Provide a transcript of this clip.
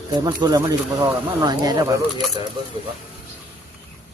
เกิดมันสุดแล้วมันดีบ่ทอกันมันน้อยใหญ่แล้วบัด เฮ็ดแต่เบิ่งดูว่า